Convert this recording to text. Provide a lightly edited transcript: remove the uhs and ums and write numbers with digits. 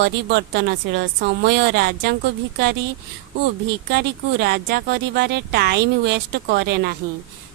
ପରିବର୍ତ୍ତନଶୀଳ। ସମୟ ରାଜାଙ୍କୁ ଭିକାରୀ ଓ ଭିକାରୀକୁ ରାଜା କରିବାରେ ଟାଇମ୍ ୱେଷ୍ଟ କରେ ନାହିଁ।